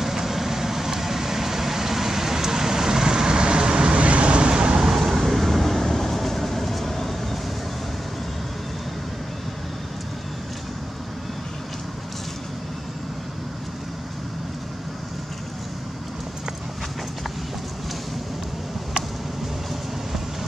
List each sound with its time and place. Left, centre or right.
0.0 s vehicle: centre
4.8 s train: centre